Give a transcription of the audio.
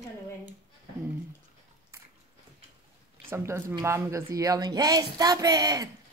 Gonna win. Sometimes Mom goes yelling, "Hey, stop it!"